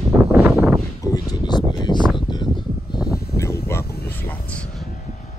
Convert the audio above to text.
You go into this place and then the whole back will be flat.